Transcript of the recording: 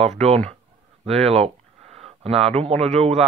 I've done. There, look. And I don't want to do that.